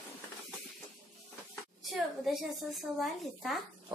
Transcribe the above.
Tio, eu vou deixar seu celular ali, tá?